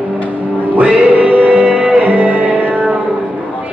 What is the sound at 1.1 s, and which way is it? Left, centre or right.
Music, right.